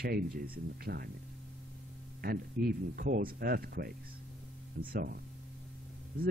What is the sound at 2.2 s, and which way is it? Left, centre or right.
Speech, right.